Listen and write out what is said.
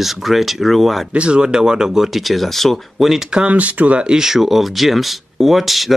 Great reward. This is what the Word of God teaches us. So when it comes to the issue of James, what the